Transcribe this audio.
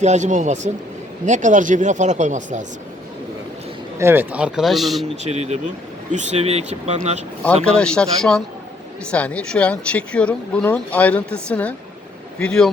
İhtiyacım olmasın. Ne kadar cebine para koyması lazım? Evet arkadaş. Donanımın içeriği de bu. Üst seviye ekipmanlar. Arkadaşlar şu an bir saniye. Şu an çekiyorum. Bunun ayrıntısını video.